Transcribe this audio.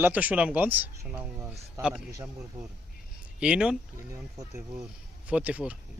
জেলা তো সুনামগঞ্জ। সুনামগঞ্জ, থানা বিশ্বম্ভরপুর, ইউনিয়ন ইউনিয়ন ফতেপুর। ফতেপুর।